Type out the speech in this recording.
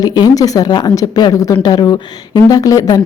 ఏం చేశారా అని చెప్పి అడుగుతుంటారు. ఇందాకలే దాని